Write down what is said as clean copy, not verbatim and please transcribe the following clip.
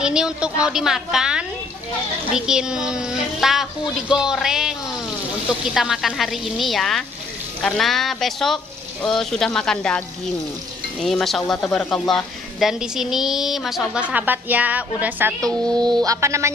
Ini untuk mau dimakan, bikin tahu digoreng untuk kita makan hari ini ya. Karena besok sudah makan daging. Nih, Masya Allah, tabarakallah. Dan di sini, Masya Allah sahabat ya, udah satu apa namanya?